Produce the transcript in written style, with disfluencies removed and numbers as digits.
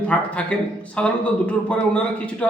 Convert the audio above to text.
ফাঁক থাকেন। সাধারণত 2টোর পরে ওনারা কিছুটা।